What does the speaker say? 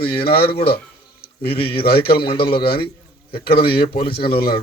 ఈనాడు కూడా మీరు ఈ రాయికల్ మండలంలో కానీ ఎక్కడైనా ఏ పోలీసు కానీ.